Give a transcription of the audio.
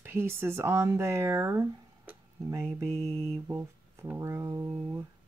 Pieces on there. Maybe we'll throw